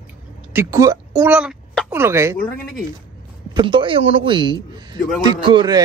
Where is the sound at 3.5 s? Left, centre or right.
Centre.